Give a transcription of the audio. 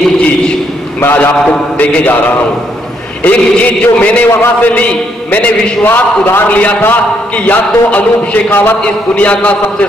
एक चीज मैं आज आपको देके जा रहा हूं, एक चीज जो मैंने वहां से ली, मैंने विश्वास उधार लिया था कि या तो अनूप शेखावत इस दुनिया का सबसे